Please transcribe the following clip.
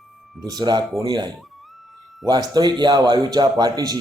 दुसरा कोणी नाही. वास्तविक या वायूच्या पाठीशी.